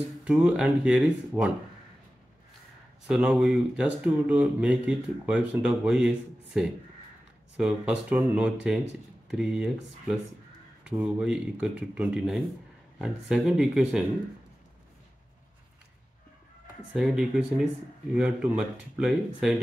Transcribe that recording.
2 and here is 1. So now we just to make it coefficient of y is same. So first one no change, 3x plus 2y equal to 29, and second equation is we have to multiply second.